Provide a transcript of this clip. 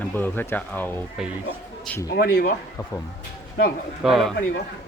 Number เพื่อจะเอาไปฉีด เอามานี่บ่ ครับผม น้อง ก็ มานี่บ่